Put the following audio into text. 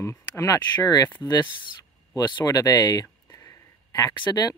I'm not sure if this was sort of a accident.